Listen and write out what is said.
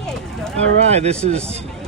All right, this is